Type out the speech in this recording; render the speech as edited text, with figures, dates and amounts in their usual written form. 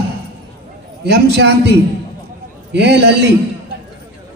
M Shanti, A Lalli.